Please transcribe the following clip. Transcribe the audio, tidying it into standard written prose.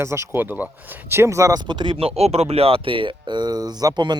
Зашкодила. Чим зараз потрібно обробляти, запоминати.